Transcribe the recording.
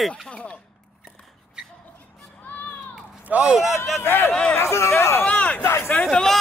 Oh. That's the line. That hit the line.